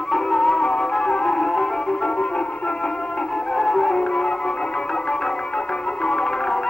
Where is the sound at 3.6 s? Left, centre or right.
Centre.